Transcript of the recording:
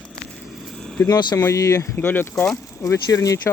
Підносимо її до льотка у вечірній час.